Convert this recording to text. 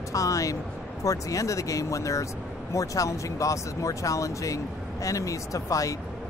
Time towards the end of the game when there's more challenging bosses, more challenging enemies to fight.